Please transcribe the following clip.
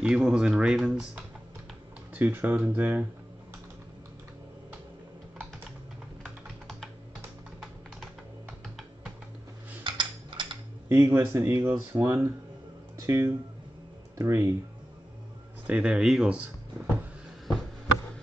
Eagles and Ravens. Two Trojans there. Eaglets and Eagles. 1, 2, 3. Stay there, Eagles.